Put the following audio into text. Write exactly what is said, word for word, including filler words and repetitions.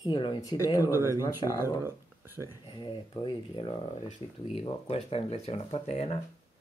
Io lo E tu incidevo, lo dovevi smaltavo inciderlo, sì. e poi glielo restituivo. Questa invece è una patena.